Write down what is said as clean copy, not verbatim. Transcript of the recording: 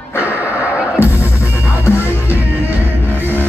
(no speech)